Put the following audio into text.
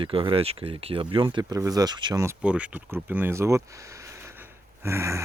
Яка гречка, який об'єм ти привезеш, хоча у нас поруч тут круп'яний завод.